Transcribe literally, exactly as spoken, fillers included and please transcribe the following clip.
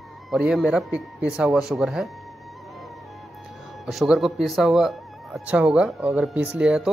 और ये मेरा पीसा हुआ शुगर है। और शुगर को पीसा हुआ अच्छा होगा, और अगर पीस लिया है तो।